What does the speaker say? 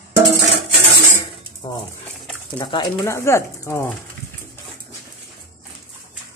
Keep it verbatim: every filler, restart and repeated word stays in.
Oh. Kinakain mo na agad. Oh.